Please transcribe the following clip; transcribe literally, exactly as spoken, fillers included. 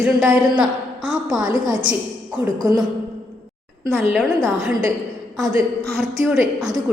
ഉണ്ടായിരുന്ന ആ പാല് കാച്ചി കൊടുക്കുന്നു. നല്ലോണം ദാഹമുണ്ട്, അത് ആർത്തിയോടെ അത്.